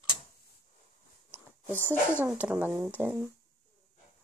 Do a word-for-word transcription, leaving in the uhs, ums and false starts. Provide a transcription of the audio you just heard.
수지 점토로 만든.